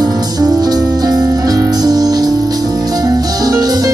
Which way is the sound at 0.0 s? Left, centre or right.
Right.